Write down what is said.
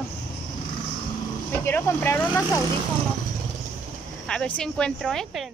Me quiero comprar unos audífonos. A ver si encuentro, ¿eh? Esperen.